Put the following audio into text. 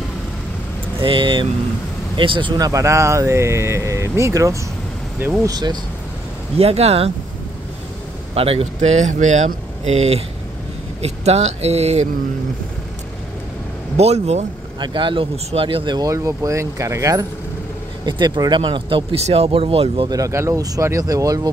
Esa es una parada de micros, de buses. Y acá, para que ustedes vean, está Volvo. Acá los usuarios de Volvo pueden cargar. Este programa no está auspiciado por Volvo, pero acá los usuarios de Volvo